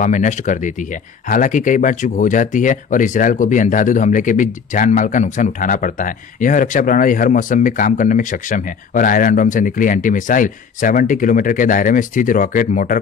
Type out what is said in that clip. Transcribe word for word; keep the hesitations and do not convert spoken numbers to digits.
में नष्ट कर देती है। हालांकि कई बार चूक हो जाती है और इसराइल को भी अंधाधुंध हमले के बीच जान माल का नुकसान उठाना पड़ता है। यह रक्षा प्रणाली हर मौसम में काम करने में सक्षम है और आयरन डोम से निकली एंटी मिसाइल सत्तर किलोमीटर के दायरे में स्थित रॉकेट मोटर।